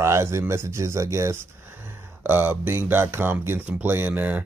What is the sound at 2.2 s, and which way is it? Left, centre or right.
Speech, right.